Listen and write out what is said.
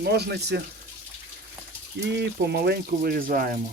Ножниці і помаленьку вирізаємо.